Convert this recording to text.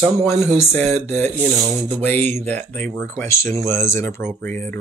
Someone who said that, you know, the way that they were questioned was inappropriate.